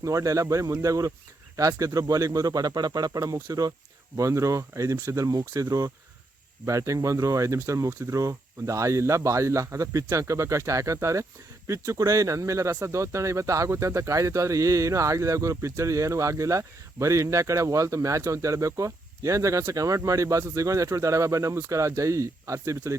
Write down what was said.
ನೋಡಲಿಲ್ಲ, ಬರೀ ಮುಂದೆ ಗುರು. ಟಾಸ್ ಗೆದ್ರು, ಬೌಲಿಂಗ್ ಬಂದರು, ಪಡ ಪಡ ಪಡ ಪಡ ಮುಗಿಸಿದ್ರು. ಬಂದರು, 5 ನಿಮಿಷದಲ್ಲಿ ಮುಗಿಸಿದ್ರು. ಬ್ಯಾಟಿಂಗ್ ಬಂದರು, 5 ನಿಮಿಷದಲ್ಲಿ ಮುಗಿಸಿದ್ರು. ಒಂದು ಆಯಿಲ್ಲ ಬಾಯಿಲ್ಲ ಅಂತ ಪಿಚ್ ಅನ್ಕೋಬೇಕಷ್ಟೇ. ಯಾಕಂತಾರೆ ಪಿಚ್ಚು ಕೂಡ ನನ್ನ ಮೇಲೆ ರಸ ದೋತಣ ಇವತ್ತು ಆಗುತ್ತೆ ಅಂತ ಕಾಯ್ದಿತ್ತು. ಆದರೆ ಏನೂ ಆಗಲಿಲ್ಲ ಗುರು, ಪಿಚ್ಚಲ್ಲಿ ಏನೂ ಆಗಲಿಲ್ಲ. ಬರೀ ಇಂಡಿಯಾ ಕಡೆ ಹೋಲ್ತು ಮ್ಯಾಚು ಅಂತ ಹೇಳ್ಬೇಕು. ಏನು ಅನ್ಸ ಕಮೆಂಟ್ ಮಾಡಿ ಬಾಸು. ಸಿಗೋಣ ಎಷ್ಟು ತಡ. ಬಾ, ನಮಸ್ಕಾರ, ಜೈ RCB.